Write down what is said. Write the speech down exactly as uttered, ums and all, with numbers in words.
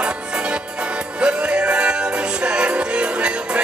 But we're on the shine till.